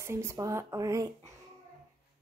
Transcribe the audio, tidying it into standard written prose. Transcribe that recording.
Same spot, alright.